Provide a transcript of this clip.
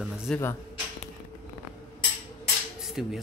Nazywa. Z tyłu jest.